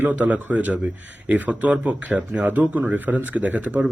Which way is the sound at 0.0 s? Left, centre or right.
Right.